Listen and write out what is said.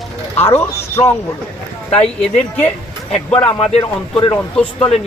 আরও স্ট্রং হলো। তাই এদেরকে একবার আমাদের অন্তরের অন্তঃস্থলে।